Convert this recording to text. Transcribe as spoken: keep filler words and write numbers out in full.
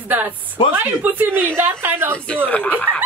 That? Why are you putting me in that kind of zone?